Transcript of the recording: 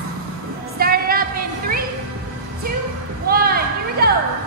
Start it up in 3, 2, 1. Here we go.